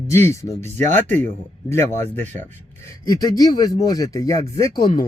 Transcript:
Дійсно, взяти його для вас дешевше. І тоді ви зможете як зекономити.